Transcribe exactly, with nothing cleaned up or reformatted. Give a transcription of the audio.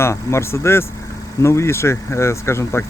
На Mercedes, новіший, е, скажімо так,